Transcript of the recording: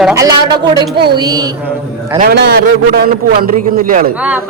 എല്ലാവരുടെ കൂടെയും പോയി. അങ്ങനെ അവൻ ആരുടെ കൂടെ അവന് പോവാണ്ടിരിക്കുന്നില്ല ആള്.